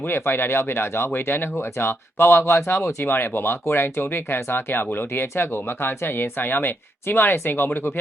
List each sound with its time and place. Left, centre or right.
0.1 s speech: left